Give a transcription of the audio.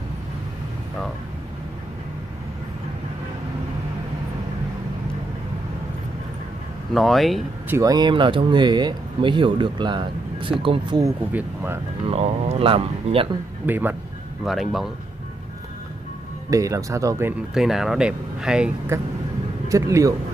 Đó. Nói chỉ có anh em nào trong nghề ấy mới hiểu được là sự công phu của việc mà nó làm nhẵn bề mặt và đánh bóng để làm sao cho cây ná nó đẹp, hay các chất liệu.